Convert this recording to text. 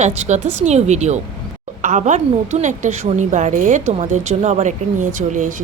Rajkatha's new video. আবার নতুন একটা শনিবারে তোমাদের জন্য আবার একটা নিয়ে চলে এসেছি।